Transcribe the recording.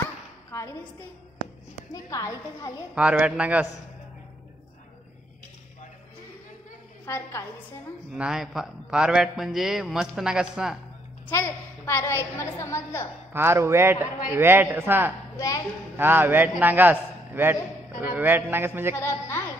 काळी दिसते. नाही, काळी तर झाली आहे. फार वॅट नागास. फार काळी दिसते ना. नाही, फार वॅट म्हणजे मस्त नागास ना. चल, फार वाईट मला समजलं. फार वॅट वॅट असा. वॅट. हा, watt Nagas, watt watt Nagas म्हणजे खराब ना.